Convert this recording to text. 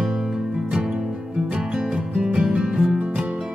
(no speech)